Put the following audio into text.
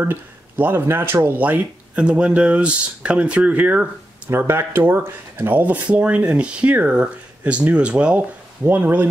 A lot of natural light in the windows coming through here in our back door, and all the flooring in here is new as well. One really